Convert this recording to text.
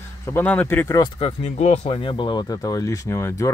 Чтобы она на перекрестках не глохла, не было вот этого лишнего дергания.